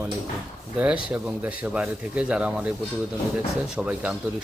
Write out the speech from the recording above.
আলাইকুম। দেশ এবং দেশের বাইরে থেকে যারা আমার এই প্রতিবেদনটি দেখছেন সবাইকে আন্তরিক।